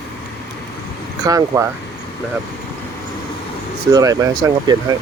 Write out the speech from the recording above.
ข้างขวานะครับ ซื้ออะไรมาให้ช่างเขาเปลี่ยนให้